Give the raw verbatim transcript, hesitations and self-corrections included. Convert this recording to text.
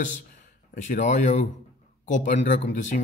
As jy daar jou kop indruk om te sien.